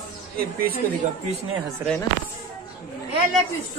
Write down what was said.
ये पीस को दिखा, पीस नहीं हंस रहा है ना।